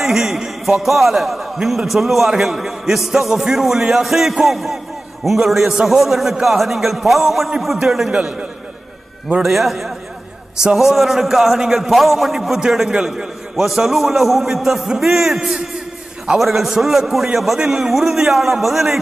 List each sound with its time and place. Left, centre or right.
0.0 s a man's voice: centre
8.1 s a man's voice: centre
9.4 s a man's voice: centre